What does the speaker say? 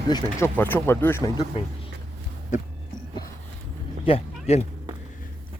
Dövüşmeyin. Çok var, çok var. Dövüşmeyin, dökmeyin. Gel, gelin.